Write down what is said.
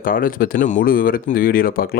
College பற்றின முழு விவரத்தை இந்த வீடியோவில் பார்க்கலாம்.